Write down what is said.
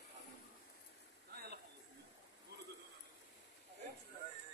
يلا خلصني.